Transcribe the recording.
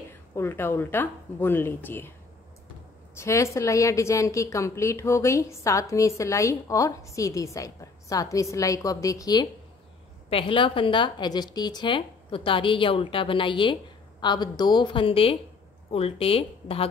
उल्टा उल्टा बुन लीजिए। 6 सिलाइयाँ डिजाइन की कंप्लीट हो गई। 7वीं सिलाई और सीधी साइड पर 7वीं सिलाई को अब देखिए, पहला फंदा एज स्टिच है, उतारिए या उल्टा बनाइए। अब 2 फंदे उल्टे धागा।